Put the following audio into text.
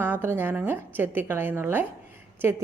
മാത്രം ഞാനങ്ങ് ചെത്തിക്കളയുന്നുള്ളേ. ചെത്തി.